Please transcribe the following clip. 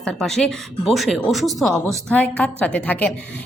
পাশে বসে অসুস্থ অবস্থায় কাতরাতে থাকেন।